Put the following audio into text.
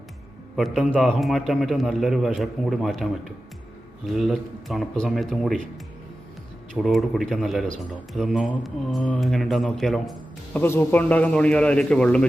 പെട്ടെന്ന് ദാഹം മാറ്റാൻ പറ്റും, നല്ലൊരു വിശപ്പും കൂടി മാറ്റാൻ പറ്റും. നല്ല തണുപ്പ് സമയത്തും കൂടി ചൂടോട് കുടിക്കാൻ നല്ല രസമുണ്ടാവും. ഇതൊന്ന് എങ്ങനെ ഉണ്ടെന്ന് നോക്കിയാലോ. അപ്പോൾ സൂപ്പ് ഉണ്ടാക്കാൻ തുടങ്ങിയാലോ അതിലേക്ക് വെള്ളം.